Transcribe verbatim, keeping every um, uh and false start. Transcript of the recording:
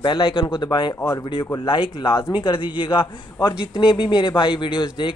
Bell icon को दबाएं और वीडियो को लाइक लाजमी कर दीजिएगा। और जितने भी मेरे भाई वीडियोस देख।